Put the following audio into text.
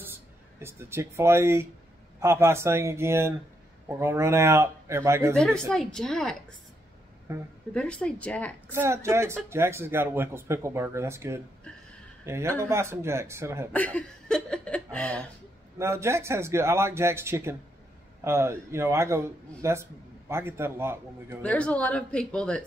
It's the Chick-fil-A Popeye thing again. We're gonna run out. Everybody goes. We better say Jack's. We better say Jack's. Nah, Jack's has got a Wickles Pickle Burger. That's good. Yeah, y'all go buy some Jack's. That'll help you out. No, Jack's has good. I like Jack's chicken. You know, I get that a lot when we go there. There's a lot of people that